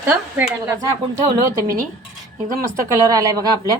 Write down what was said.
तर पेढ्याला झाकून ठेवलं होतं मी, एकदम मस्त कलर आलाय बघा आपल्या.